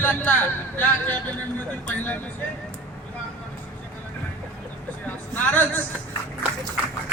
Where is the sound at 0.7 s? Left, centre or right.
Left.